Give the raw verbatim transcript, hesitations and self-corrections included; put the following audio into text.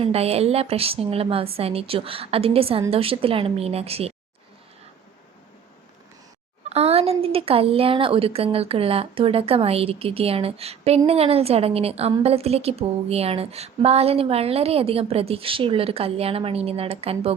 ഉണ്ടായ എല്ലാ പ്രശ്നങ്ങളും അവസാനിച്ചു. അതിന്റെ സന്തോഷത്തിലാണ് മീനാക്ഷി. ആനന്ദിന്റെ കല്യാണ ഒരുക്കങ്ങൾക്കുള്ള തുടക്കമായിരിക്കുകയാണ്. പെണ്ണുകാണൽ ചടങ്ങിന് അമ്പലത്തിലേക്ക് പോവുകയാണ്. ബാലന് വളരെയധികം പ്രതീക്ഷയുള്ളൊരു കല്യാണമാണ് ഇനി നടക്കാൻ പോകുന്നത്.